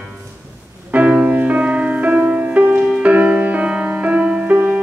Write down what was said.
(no speech)